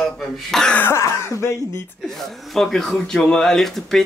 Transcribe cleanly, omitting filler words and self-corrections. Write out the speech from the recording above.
Meen je niet? Ja. Fucking goed, jongen. Hij ligt te pitten.